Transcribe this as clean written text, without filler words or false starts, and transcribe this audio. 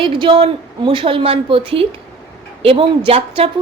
একজন মুসলমান পথিক এবং যাত্রা।